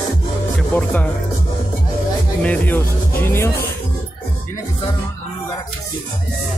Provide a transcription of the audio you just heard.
Que porta medios Genius. Tiene que estar en un lugar accesible.